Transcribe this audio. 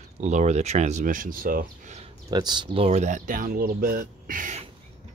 Lower the transmission. So let's lower that down a little bit.